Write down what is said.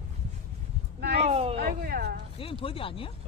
Nice. 아이고야. 여긴 버디 아니야?